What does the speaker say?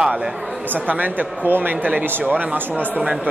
Esattamente come in televisione, ma su uno strumento.